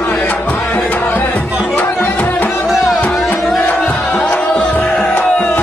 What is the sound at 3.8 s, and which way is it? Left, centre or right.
Music, centre.